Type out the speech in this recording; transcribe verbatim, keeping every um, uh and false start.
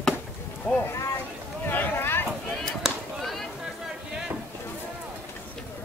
Four.